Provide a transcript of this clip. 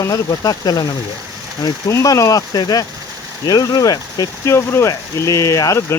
ಅನ್ನೋದು ಗೊತ್ತಾಗ್ತಾಯಿಲ್ಲ ನಮಗೆ. ನಮಗೆ ತುಂಬ ನೋವಾಗ್ತಾಯಿದೆ. ಎಲ್ಲರೂ, ಪ್ರತಿಯೊಬ್ಬರೂ ಇಲ್ಲಿ ಯಾರು ಗಂಡು.